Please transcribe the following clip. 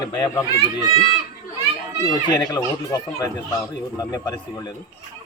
భయభ్రాంతులకు గురి చేసి ఈ వచ్చే ఎన్నికల ఓట్ల కోసం ప్రయత్నిస్తా ఉన్నారు. ఎవరు నమ్మే పరిస్థితి కూడా లేదు.